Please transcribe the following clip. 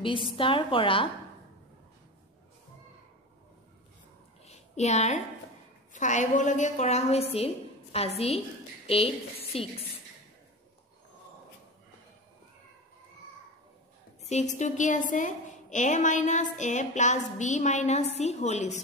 বিস্তাৰ কৰা। ইয়াৰ 5লৈকে কৰা হৈছিল, আজি 8 6। 6টো কি আছে? A minus A plus B minus C whole.